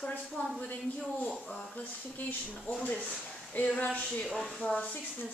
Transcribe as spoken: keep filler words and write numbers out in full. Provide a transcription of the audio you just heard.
Correspond with a new uh, classification, oldest hierarchy of uh, sixteenth.